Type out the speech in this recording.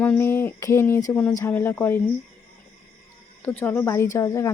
আমার মেয়ে খেয়ে নিয়েছে, কোনো ঝামেলা করেনি। তো চলো বাড়ি যাওয়া যাক।